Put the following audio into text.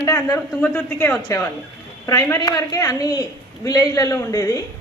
అంటే అందరూ తుంగతుర్తికే వచ్చేవాళ్ళు. ప్రైమరీ వరకే అన్ని విలేజ్లలో ఉండేది.